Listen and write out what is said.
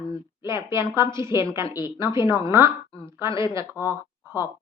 แลกเปลี่ยนความคิดเห็นกันอีกเนาะพี่น้องเนาะ ก่อนอื่นก็ขอขอบ